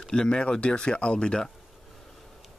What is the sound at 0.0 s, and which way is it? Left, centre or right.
Speech, centre.